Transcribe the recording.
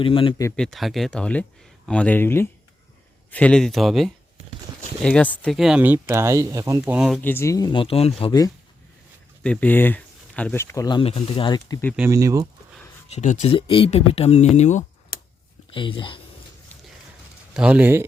পরিমাণে পেঁপে থাকে তাহলে আমাদের এগুলি ফেলে দিতে হবে। এই গাছ থেকে আমি প্রায় এখন 15 কেজি মতন হবে পেঁপে হারভেস্ট করলাম। এখান থেকে আরেকটি পেঁপে আমি নেব, সেটা হচ্ছে যে এই পেঁপেটা আমি নিয়ে নিব, এই যে। তাহলে।